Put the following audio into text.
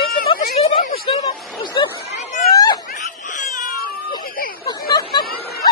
Bak kuşlara bak, kuşlara bak, kuşlara.